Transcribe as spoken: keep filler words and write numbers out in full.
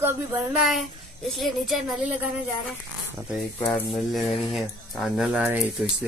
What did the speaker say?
को अभी भरना है, इसलिए नीचे नली लगाने जा रहे हैं। हाँ, तो एक बार नल लगानी है, हाँ, नल आ रहे हैं तो इसलिए।